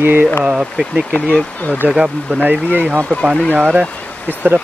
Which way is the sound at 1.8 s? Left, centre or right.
Centre.